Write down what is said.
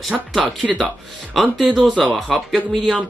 シャッター切れた。安定動作は 800mAh。